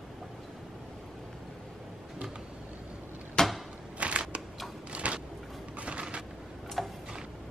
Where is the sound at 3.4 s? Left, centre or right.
Centre.